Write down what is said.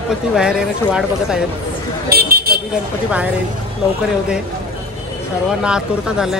गणपती बाहेर येण्याची वाट बघत आहेत. कधी गणपती बाहेर येईल, लवकर येऊ दे. सर्वांना आतुरता झालाय.